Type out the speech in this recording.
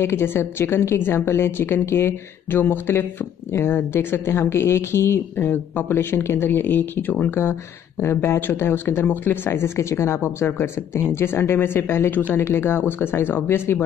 कि जैसे आप चिकन की एग्जांपल लें, चिकन के जो मुख्तलिफ देख सकते हैं हम कि एक ही पॉपुलेशन के अंदर या एक ही जो उनका बैच होता है उसके अंदर मुख्तलिफ साइज़ के चिकन आप ऑब्जर्व कर सकते हैं। जिस अंडे में से पहले चूज़ा निकलेगा उसका साइज़ ऑब्वियसली।